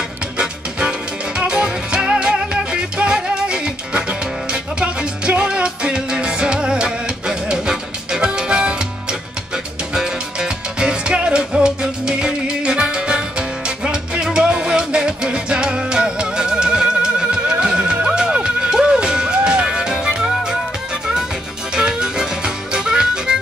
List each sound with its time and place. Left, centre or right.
0.4 s music: centre
9.9 s music: centre
21.7 s music: centre